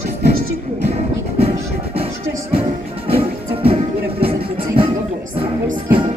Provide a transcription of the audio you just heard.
16 pułkownik Leszek Szczęśniak, dowódca Pułku Reprezentacyjnego Wojska Polskiego.